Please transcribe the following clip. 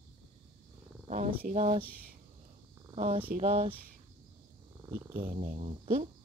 ゴシゴシ、ゴシゴシ。イケメンくん。